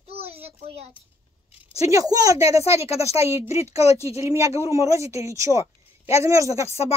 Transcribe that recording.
Тоже гулять. Сегодня холодно, я до садика дошла, ей дрит колотить. Или меня, говорю, морозит, или что? Я замерзла, как собака.